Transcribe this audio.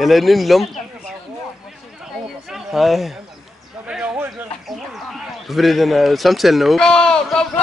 Jeg lavede den ind i lommen. Hej. Det er fordi, den er samtalen er åben.